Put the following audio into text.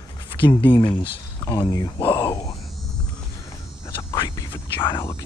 Freaking demons on you. Whoa. That's a creepy vagina looking.